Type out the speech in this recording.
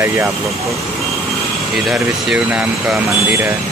आप लोग को। इधर भी शिव नाम का मंदिर है।